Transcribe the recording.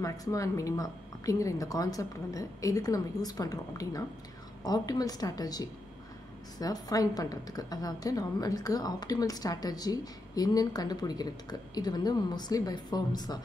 Maxima and minima அப்படிங்கிற இந்த concept வந்து எதுக்கு நம்ம யூஸ் பண்ணுறோம் அப்படின்னா, optimal strategy find பண்ணுறதுக்கு, அதாவது நம்மளுக்கு ஆப்டிமல் ஸ்ட்ராட்டஜி என்னன்னு கண்டுபிடிக்கிறதுக்கு. இது வந்து mostly by firms.